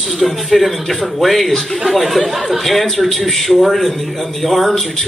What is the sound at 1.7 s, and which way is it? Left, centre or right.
A man's voice, centre.